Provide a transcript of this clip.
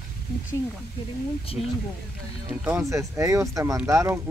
Un chingo. Quieren un chingo. Entonces, ellos te mandaron.